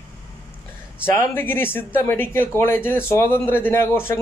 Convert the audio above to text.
Santhigiri Siddha medical കോളേജിൽ സ്വാതന്ത്ര്യ ദിനാഘോഷങ്ങൾ.